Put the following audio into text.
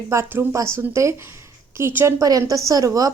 बाथरूमपासून ते किचनपर्यंत सर्व.